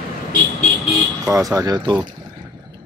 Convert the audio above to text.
पास आ जाए तो।